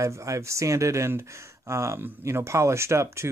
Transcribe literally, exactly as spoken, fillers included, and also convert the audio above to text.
I've, I've sanded and um, you know, polished up to.